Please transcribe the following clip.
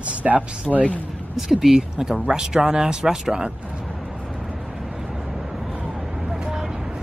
Steps, like, this could be like a restaurant-ass restaurant.